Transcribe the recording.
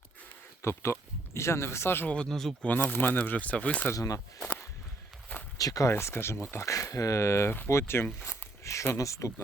Тобто я не висаджував однозубку, вона в мене вже вся висаджена. Чекає, скажімо так. Потім, що наступне?